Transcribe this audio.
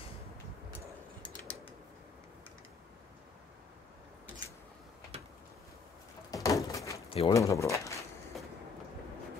Y volvemos a probar.